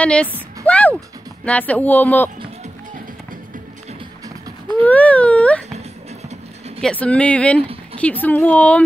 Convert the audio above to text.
Tennis. Woo! Nice little warm up. Woo! Gets them moving, keeps them warm.